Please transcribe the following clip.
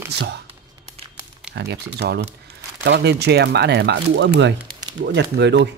Sò. Hàng đẹp xịn sò luôn. Các bác lên cho em mã này là mã đũa 10, đũa Nhật 10 đôi.